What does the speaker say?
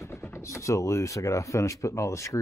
It's still loose. I gotta finish putting all the screws.